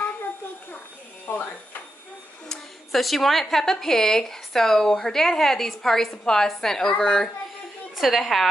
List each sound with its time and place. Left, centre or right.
1.2 s speech: left
2.5 s speech: centre
8.0 s a woman's voice: centre